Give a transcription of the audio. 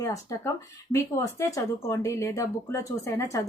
అష్టకం మీకు వస్తే చదువుకోండి, లేదా బుక్లో చూసైనా.